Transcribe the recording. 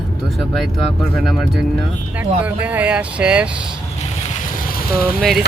তো সবাই দোয়া করবেন আমার জন্য। ডাক্তার দেখাইয়া শেষ, তো মেডিসিন।